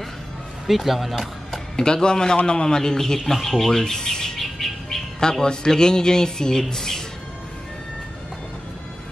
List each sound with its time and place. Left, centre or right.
0.7 s speech: centre
1.8 s speech: centre
5.4 s speech: centre
6.7 s music: centre